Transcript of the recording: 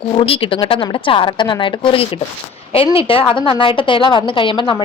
കുറുകി കിട്ടും കേട്ടോ. നമ്മുടെ ചാറൊക്കെ നന്നായിട്ട് കുറുകി കിട്ടും. എന്നിട്ട് അത് നന്നായിട്ട് തിള വന്ന് കഴിയുമ്പോൾ നമ്മുടെ